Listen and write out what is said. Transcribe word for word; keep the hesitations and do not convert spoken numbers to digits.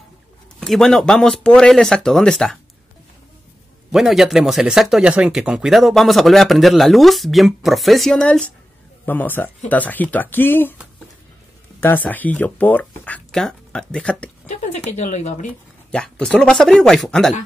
Y bueno, vamos por el exacto. ¿Dónde está? Bueno, ya tenemos el exacto. Ya saben que con cuidado vamos a volver a prender la luz. Bien profesionals. Vamos a tasajito aquí. Tasajillo por acá. Ah, déjate. Yo pensé que yo lo iba a abrir. Ya, pues tú lo vas a abrir, waifu. Ándale. Ah.